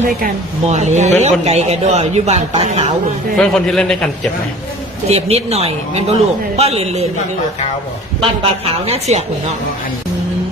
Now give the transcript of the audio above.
ด้วยกัน บ่แล้วไก่กระดออยู่บ้านปลาขาวพุ่น เพื่อนคนที่เล่นด้วยกันเจ็บไหม เจ็บนิดหน่อยแม่นบ่ลูกพ่อเล่นๆนี่ลูก บ้านปลาขาวน่าเชื่อคุณเนาะ